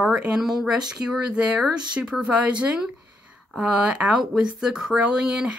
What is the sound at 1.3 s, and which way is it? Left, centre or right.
Speech, centre.